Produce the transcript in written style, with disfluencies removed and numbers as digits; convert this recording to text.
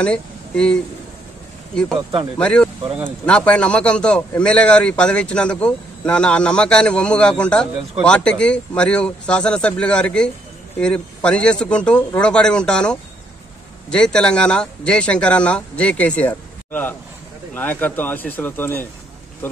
మరియు నాపై నమ్మకంతో ఎమ్మెల్యే గారు ఈ పదవి ఇచ్చినందుకు నా నమ్మకాన్ని వమ్ము కాకుండా పార్టీకి మరియు శాసనసభ్యులు గారికి పనిచేసుకుంటూ రుణపడి ఉంటాను. జై తెలంగాణ, జై శంకరన్న, జై కేసీఆర్. నాయకత్వం ఆశీస్సులతోని.